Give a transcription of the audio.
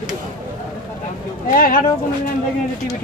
এক হাটেও কোনোদিন আমি দেখিনি টিভি।